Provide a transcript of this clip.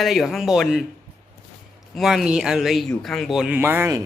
อะไรอยู่ข้างบน ว่ามีอะไรอยู่ข้างบนมั่ง